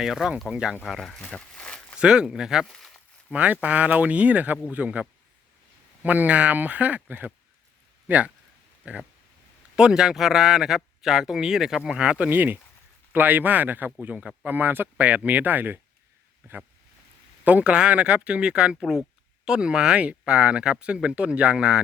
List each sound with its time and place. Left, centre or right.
0.0 s speech: centre
0.9 s speech: centre
1.2 s walk: centre
2.0 s speech: centre
2.6 s a sound: centre
3.3 s speech: right
12.3 s speech: right
17.4 s speech: right